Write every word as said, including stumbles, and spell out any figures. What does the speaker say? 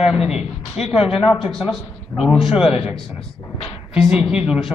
Önemli değil. İlk önce ne yapacaksınız? Duruşu vereceksiniz. Fiziki duruşu.